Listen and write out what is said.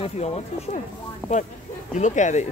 If you don't want to, sure. But you look at it,